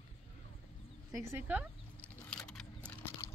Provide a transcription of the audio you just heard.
سکسکا.